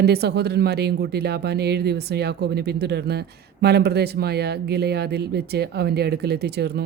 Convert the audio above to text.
തന്റെ സഹോദരന്മാരെയും കൂട്ടി ലാബാൻ 7 ദിവസം യാക്കോബിനെ പിന്തുടർന്ന് മലമ്പ്രദേശമായ ഗിലെയാദിൽ വെച്ച് അവന്റെ അടുക്കൽ എത്തിച്ചേർന്നു.